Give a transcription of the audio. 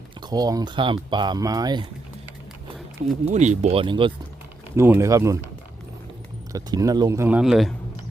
คลองข้ามป่าไม้ โอ้โหนี่บ่อนี่ก็ นู่นเลยครับนู่น กฐินนรงค์ทั้งนั้นเลย